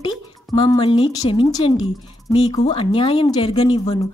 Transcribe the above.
మమ్మల్ని క్షమించండి, మీకు అన్యాయం జరగనివ్వను.